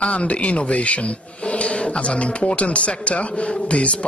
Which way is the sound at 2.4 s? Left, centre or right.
Left.